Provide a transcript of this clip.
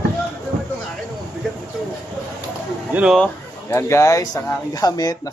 Ito ang akin, ang bigat nito. You know, yan guys, ang aking gamit na.